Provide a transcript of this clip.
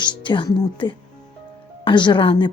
Тягнути, аж рани.